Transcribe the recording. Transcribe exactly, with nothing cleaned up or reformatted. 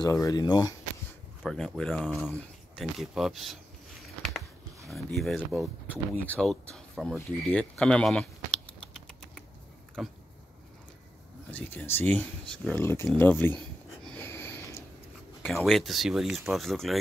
Already know, pregnant with um ten K pups, and Diva is about two weeks out from her due date. Come here, mama. Come. As you can see, this girl looking lovely. Can't wait to see what these pups look like.